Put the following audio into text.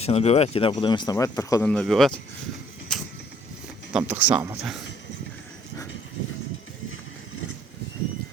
Ще на бювет, ідемо подивимось на бювет, переходимо на бювет. Там так само. Так.